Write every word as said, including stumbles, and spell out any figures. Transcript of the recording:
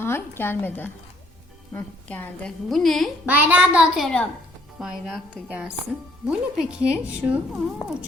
Ay, gelmedi. Heh, geldi. Bu ne? Bayrağı da atıyorum. Bayrak da gelsin. Bu ne peki? Şu. Aa,